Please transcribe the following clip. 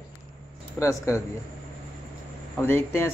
Press कर दिया। अब देखते हैं।